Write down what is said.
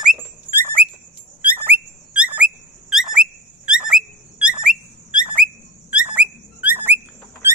(no speech)